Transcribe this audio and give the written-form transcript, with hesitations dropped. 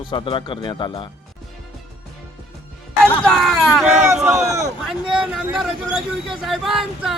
साजरा करण्यात आला. मान्य नामदार राजूराजे उईके साहेबांचा.